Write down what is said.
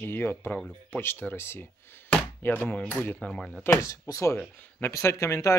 И ее отправлю Почтой России. Я думаю, будет нормально. То есть, условия. Написать комментарий.